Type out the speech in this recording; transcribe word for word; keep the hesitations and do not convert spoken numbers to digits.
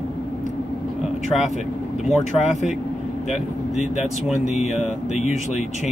Uh, traffic. The more traffic, that the, that's when the uh, they usually change.